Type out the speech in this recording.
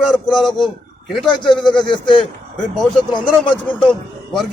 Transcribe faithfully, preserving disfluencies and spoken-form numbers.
ఆరు కులాలకు కేటాయించే విధంగా చేస్తే రేపు భవిష్యత్తులో అందరం మంచుకుంటాం. వర్గ.